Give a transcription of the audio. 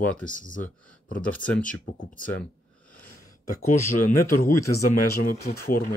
З продавцем чи покупцем. Також не торгуйте за межами платформи.